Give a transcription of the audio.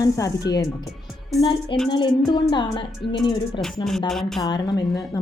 സാധിക്കുക എന്നൊക്കെ. എന്നാൽ എന്തുകൊണ്ടാണ് ഇങ്ങനെയൊരു പ്രശ്നം ഉണ്ടാവാൻ കാരണമെന്ന്?